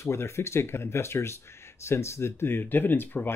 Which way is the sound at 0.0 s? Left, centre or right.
Left.